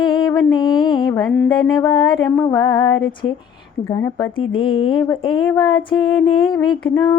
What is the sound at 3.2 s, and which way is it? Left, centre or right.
Mantra, left.